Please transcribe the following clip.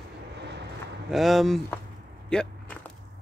Yep.